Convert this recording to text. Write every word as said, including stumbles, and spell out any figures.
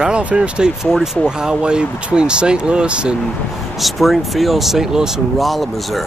Right off Interstate forty-four highway between Saint Louis and Springfield, Saint Louis and Rolla, Missouri.